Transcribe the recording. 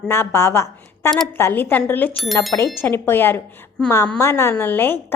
నా బావ. తన తల్లిదండ్రులు చిన్నప్పుడే చనిపోయారు. మా అమ్మ నాన్నలే.